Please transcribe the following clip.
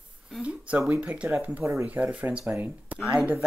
Mm-hmm. So we picked it up in Puerto Rico at a friend's wedding.